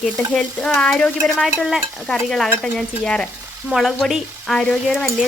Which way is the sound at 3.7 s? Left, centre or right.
Centre.